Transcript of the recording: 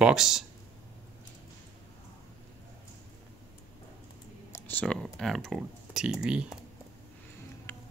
Box. So Apple TV.